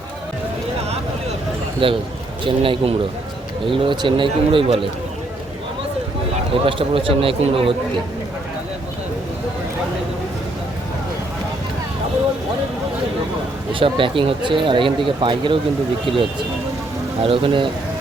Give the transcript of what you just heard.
দেখো চেন্নাই কুমড়ো, এগুলো চেন্নাই কুমড়োই বলে। এই পাশটা পুরো চেন্নাই কুমড়ো ভর্তি। এসব প্যাকিং হচ্ছে, আর এখান থেকে পাইকারেও কিন্তু বিক্রি হচ্ছে। আর ওখানে।